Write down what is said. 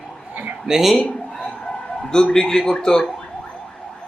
নেহি। দুধ বিক্রি করতো।